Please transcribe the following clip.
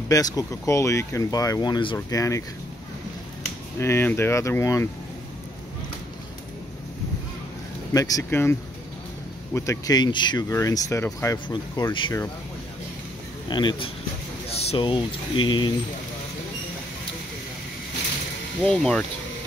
Best Coca-Cola you can buy. One is organic and the other one Mexican with the cane sugar instead of high fructose corn syrup, and it sold in Walmart.